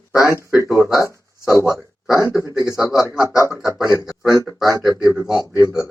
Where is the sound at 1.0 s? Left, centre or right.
Left.